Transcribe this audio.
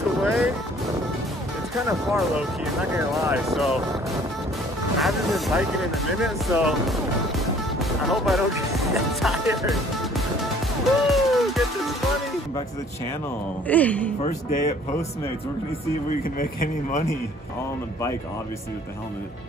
Away. It's kind of far, low key, I'm not gonna lie. So I haven't been biking in a minute, so I hope I don't get tired. Woo, get this money. Welcome back to the channel. First day at Postmates. We're gonna see if we can make any money. All on the bike, obviously, with the helmet.